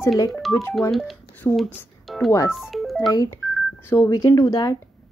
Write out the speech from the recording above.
Select which one suits to us, right? So we can do that.